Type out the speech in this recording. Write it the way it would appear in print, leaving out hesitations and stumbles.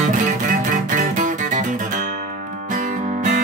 (no speech)